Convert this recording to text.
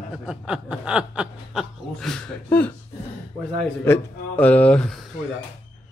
I wasn't expecting this. Where's Isaac gone? Toilet.